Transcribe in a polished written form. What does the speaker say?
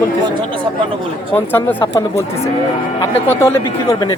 বলতেছে? 55-56 বলে। 55-56 বলতেছে। আপনি কত হলে বিক্রি করবেন?